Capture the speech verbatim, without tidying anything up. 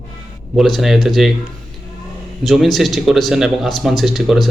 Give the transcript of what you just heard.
বলেছেন এতে যে জমিন সৃষ্টি করেছেন এবং আসমান সৃষ্টি করেছেন।